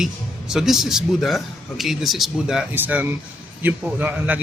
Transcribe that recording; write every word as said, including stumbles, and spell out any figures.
So this six Buddha, okay, the six Buddha is um yun po no, ang lagi.